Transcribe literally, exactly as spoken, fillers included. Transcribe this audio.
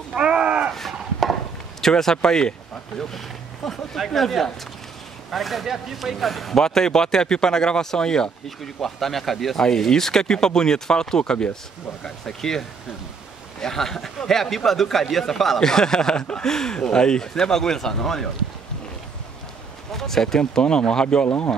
Ah! Deixa eu ver essa pipa aí. Aí, cabeça. O cara quer ver a pipa aí, cabeça. Bota aí, bota aí a pipa na gravação aí, ó. Risco de cortar minha cabeça. Aí, isso que é pipa bonita. Fala tu, cabeça. Porra, cara, isso aqui é a, é a pipa do cabeça, fala, fala. Pô, aí. Isso não é bagulho só não, meu. Setentona, mó rabiolão, ó.